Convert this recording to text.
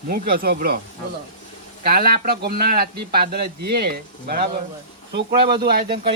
હું કયો છો બ્રો? બોલો. કાલે આપણા ગમના રાતની પાદરે જઈએ, બરાબર? છોકરાએ બધું આયોજન કરી.